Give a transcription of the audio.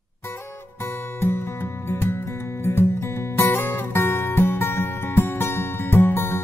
(no speech)